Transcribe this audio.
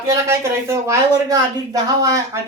आपल्याला काय करायचं? वाय वर्ग अधिक 10 वाय.